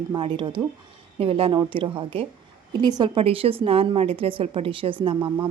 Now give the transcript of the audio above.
ಮಾಡಿರೋದು. ನೀವೆಲ್ಲ ನೋಡ್ತಿರೋ ಹಾಗೆ ಇಲ್ಲಿ ಸ್ವಲ್ಪ ಡಿಶಸ್ ನಾನು ಮಾಡಿದರೆ, ಸ್ವಲ್ಪ ಡಿಶಸ್ ನಮ್ಮಮ್ಮ.